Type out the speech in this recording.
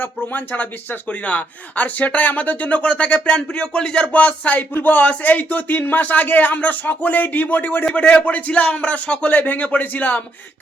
প্রমাণ ছাড়া বিশ্বাস করি না, আর সেটাই আমাদের জন্য করে থাকে প্রাণপ্রিয় কলিজার বস সাইফুল বস। এই তো 3 মাস আগে আমরা সকলেই ডিমোটিভেটেড হয়ে পড়েছিলাম, আমরা সকলে ভেঙে পড়েছিলাম।